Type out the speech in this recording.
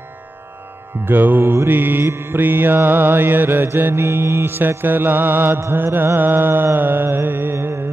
ഗൗരീപ്രിയായ രജനീശകലാധരായ.